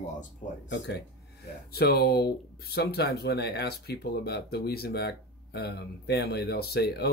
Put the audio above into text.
Place. Okay. Yeah. So sometimes when I ask people about the Wiesenbach family, they'll say, "Oh,